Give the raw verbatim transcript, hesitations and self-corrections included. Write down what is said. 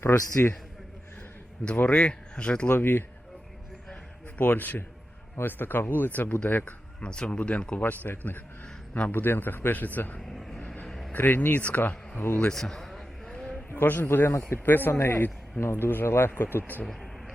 Прості двори житлові в Польщі. Ось така вулиця буде, як на цьому будинку. Бачите, як в них на будинках пишеться Криніцька вулиця. Кожен будинок підписаний і, ну, дуже легко тут.